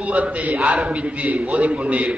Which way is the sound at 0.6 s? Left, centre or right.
Centre.